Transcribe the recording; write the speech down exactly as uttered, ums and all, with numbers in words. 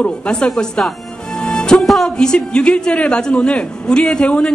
맞설 것이다. 총파업 이십육 일째를 맞은 오늘 우리의 대오는